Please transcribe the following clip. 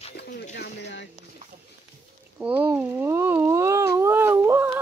Comment down below. Whoa, whoa, whoa, whoa, whoa.